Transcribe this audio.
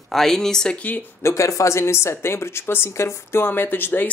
Aí nisso aqui, eu quero fazer em setembro, tipo assim, quero ter uma meta de 10.